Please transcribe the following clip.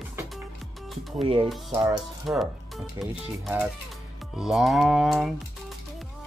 To create Sarah's hair. Okay, she has long